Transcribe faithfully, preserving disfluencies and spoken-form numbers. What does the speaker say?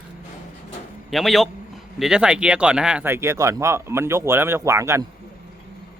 ยังไม่ยก เดี๋ยวจะใส่เกียร์ก่อนนะฮะ ใส่เกียร์ก่อนเพราะมันยกหัวแล้วมันจะขวางกัน